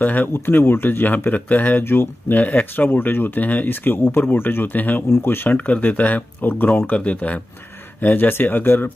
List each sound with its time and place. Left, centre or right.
0.0 s speech: left